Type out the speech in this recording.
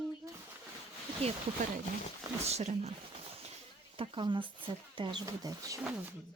Такі, як попередня, ось ширина. Така у нас це теж буде чоловіча.